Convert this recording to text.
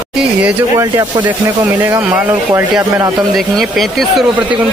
ये जो क्वालिटी आपको देखने को मिलेगा, माल और क्वालिटी आप मेरे हाथों में देखेंगे, 3500 रुपये प्रति।